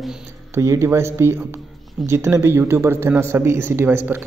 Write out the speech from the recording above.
तो ये डिवाइस भी जितने भी यूट्यूबर थे ना सभी इसी डिवाइस पर।